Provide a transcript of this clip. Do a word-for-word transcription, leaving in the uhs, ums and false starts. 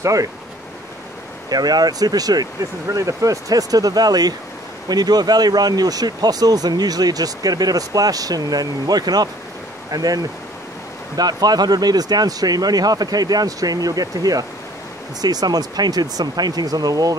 So, here we are at Superchute. This is really the first test of the valley. When you do a valley run, you'll shoot possums and usually just get a bit of a splash and, and woken up. And then about five hundred meters downstream, only half a k downstream, you'll get to here. You can see someone's painted some paintings on the wall.